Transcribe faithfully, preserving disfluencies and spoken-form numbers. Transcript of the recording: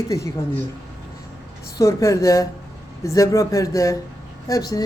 Tek tek yıkanıyor. Stor perde, zebra perde, hepsini.